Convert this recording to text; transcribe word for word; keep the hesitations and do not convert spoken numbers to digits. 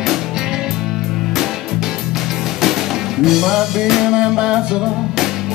You might be an ambassador.